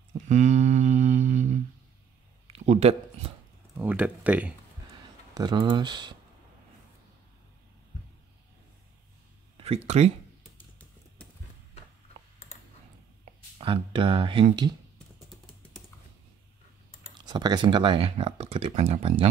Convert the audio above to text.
Udet T. Terus Fikri, ada Hengki. Saya pakai singkat lah ya, nggak ketik panjang-panjang.